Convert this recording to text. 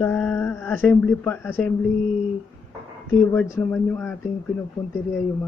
Sa assembly keywords naman yung ating pinupuntirya, yung